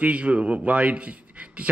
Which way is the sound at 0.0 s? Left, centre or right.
Right.